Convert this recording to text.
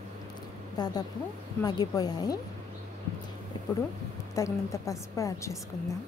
దాదాపు మగ్గిపోయాయి. ఇప్పుడు తగినంత పసుపు యాడ్ చేసుకుందాం.